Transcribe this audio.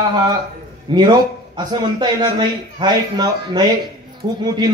हा निरोप असं म्हणता येणार नाही, हा एक नाही खूप मोठी.